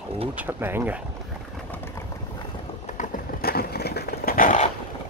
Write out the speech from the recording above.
好出名嘅。